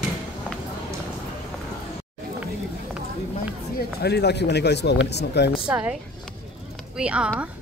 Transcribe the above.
I only like it when it goes well, when it's not going well. So, we are.